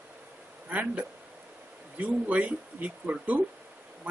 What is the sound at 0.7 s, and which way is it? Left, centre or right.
Speech, right.